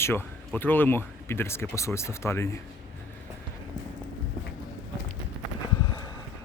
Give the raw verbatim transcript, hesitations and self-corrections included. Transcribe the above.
Що, потролимо підерське посольство в Талліні.